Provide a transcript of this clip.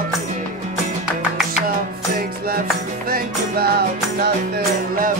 Only some things left to think about, nothing left.